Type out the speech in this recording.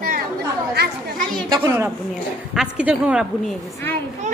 তখন ওর আব্বু নিয়ে, আজকে যখন ওর আব্বু নিয়ে গেছে।